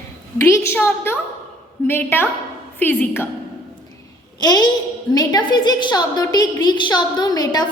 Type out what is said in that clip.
Greek শব্দ মেটাফিজিকা। এই metaphysics শব্দটি গ্রিক শব্দ।